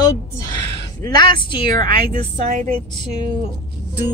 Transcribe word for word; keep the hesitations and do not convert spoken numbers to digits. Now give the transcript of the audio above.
So last year I decided to do